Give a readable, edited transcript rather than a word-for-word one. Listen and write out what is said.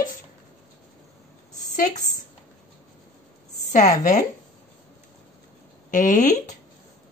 6, 7, 8.